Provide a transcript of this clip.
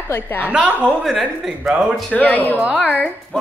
Like that. I'm not holding anything, bro. Chill. Yeah, you are.